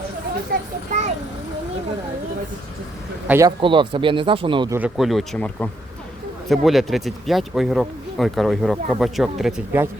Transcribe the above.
А я вколовся, бо я не знав, що воно дуже колюче, Марко. Цибуля 35, огірок, ой, кажу, огірок, кабачок 35.